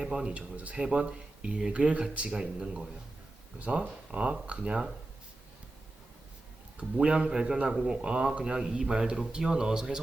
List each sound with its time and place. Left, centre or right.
0.0 s speech: centre
0.3 s speech: right
3.6 s speech: right
6.7 s speech: right